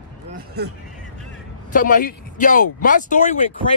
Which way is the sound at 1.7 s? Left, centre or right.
Left.